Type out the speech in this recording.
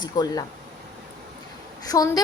করলাম। সন্ধে।